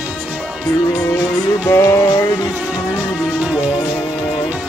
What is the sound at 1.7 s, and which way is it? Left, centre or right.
Music, left.